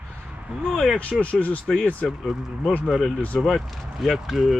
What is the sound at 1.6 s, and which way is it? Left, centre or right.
Speech, left.